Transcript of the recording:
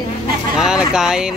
Ah, nagkain.